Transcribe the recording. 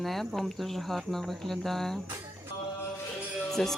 Небом дуже гарно виглядає. Це